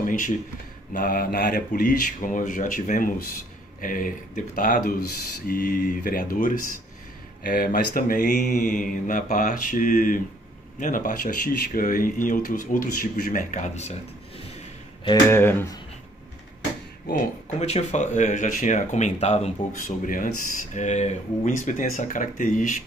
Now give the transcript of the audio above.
Somente na área política, como já tivemos deputados e vereadores, mas também na parte artística e em outros tipos de mercado, certo? Bom, como eu já tinha comentado um pouco sobre antes, o INSPER tem essa característica.